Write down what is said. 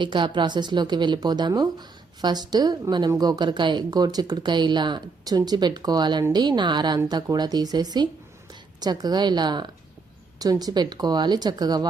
ఇక ప్రాసెస్లోకి వెళ్ళిపోదాము. ఫస్ట్ మనం గోరుచిక్కుడుకాయ ఇలా చుంచి పెట్టుకోవాలండి. నార అంతా కూడా తీసేసి చక్కగా ఇలా చుంచి పెట్టుకోవాలి. చక్కగా.